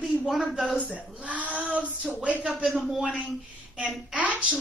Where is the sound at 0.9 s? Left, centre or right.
Right.